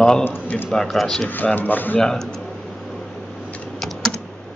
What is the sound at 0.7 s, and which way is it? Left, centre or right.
Speech, centre.